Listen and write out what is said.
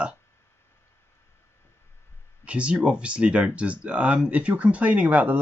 Because you obviously don't... If you're complaining about the